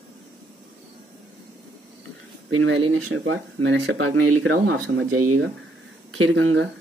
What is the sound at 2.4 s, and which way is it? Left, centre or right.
Speech, right.